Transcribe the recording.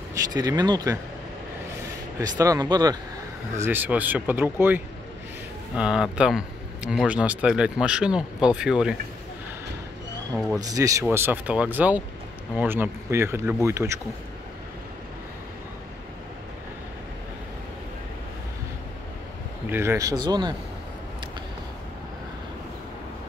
4 минуты. Ресторан и бар. Здесь у вас все под рукой. Там можно оставлять машину Палфиори. Вот здесь у вас автовокзал. Можно поехать в любую точку. Ближайшие зоны.